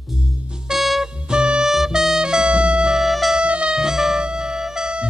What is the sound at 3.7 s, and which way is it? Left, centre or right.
Music, centre.